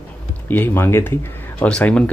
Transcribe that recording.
यही मांगे थी। और साइमन।